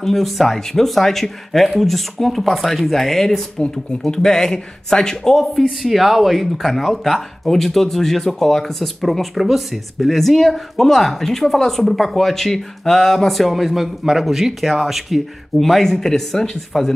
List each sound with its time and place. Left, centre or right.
0.0 s speech: centre
5.8 s speech: centre
15.6 s speech: centre